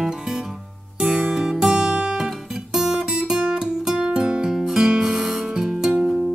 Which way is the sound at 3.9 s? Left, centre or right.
Centre.